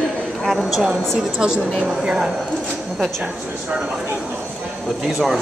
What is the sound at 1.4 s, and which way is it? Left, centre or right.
Speech, centre.